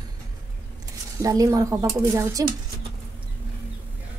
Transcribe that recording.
ଡାଲି ମୋର ହେବାକୁ ବି ଯାଉଛି।